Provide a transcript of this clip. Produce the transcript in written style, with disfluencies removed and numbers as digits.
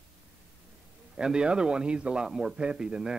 And the other one, he's a lot more peppy than that.